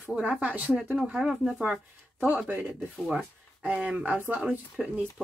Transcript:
Before. I've actually, I don't know how I've never thought about it before. I was literally just putting these